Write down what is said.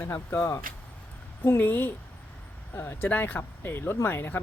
นะครับก็ พรุ่งนี้ จะได้ขับรถใหม่นะครับ